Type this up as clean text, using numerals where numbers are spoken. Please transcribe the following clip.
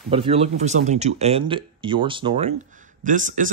But if you're looking for something to end your snoring, this is